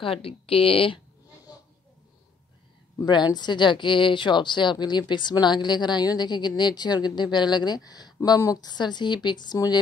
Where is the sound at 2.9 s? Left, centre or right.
Centre.